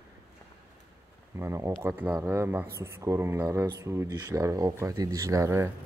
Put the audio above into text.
Mana ovqatlari, maxsus корм lari, suv idishlari, ovqat idishlari.